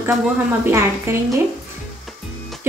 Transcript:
का वो हम अभी ऐड करेंगे।